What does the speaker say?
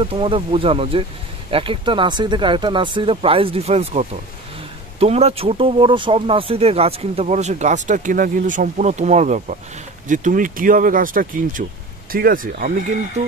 তোমাদের বোঝানো যে এক একটা নার্সারি থেকে আরেকটা নার্সারিতে প্রাইস ডিফারেন্স কত। তোমরা ছোট বড় সব নার্সারিতে গাছ কিনতে পারো, সে গাছটা কেনা কিন্তু সম্পূর্ণ তোমার ব্যাপার যে তুমি কীভাবে গাছটা কিনছো, ঠিক আছে। আমি কিন্তু